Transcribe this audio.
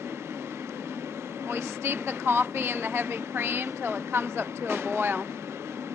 We steep the coffee in the heavy cream till it comes up to a boil.